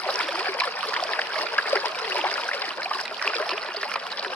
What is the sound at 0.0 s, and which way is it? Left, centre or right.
Stream, left.